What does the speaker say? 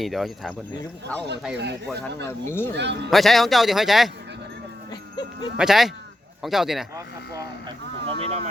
เดี๋ยวจะถามเพิ่น มีลูกเขาไทยหมู่บ่ทันว่ามี หอยใช้ของเจ้าติหอยใช้ หอยใช้ของเจ้าตินะ ผมบ่มีน้ำ